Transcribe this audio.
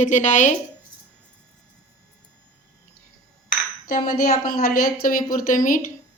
घेतलेला आहे. त्यामध्ये आपण घालूयात चवीपुरतं मीठ.